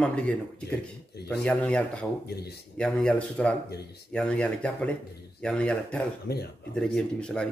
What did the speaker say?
Maam liggéey na ko ci kër gi. Kon yàlla na yàlla taxaw, yàlla na yàlla suturaal, yàlla na yàlla jàppale, yàlla na yàlla teral ci daraja Yonent bi sallallahu.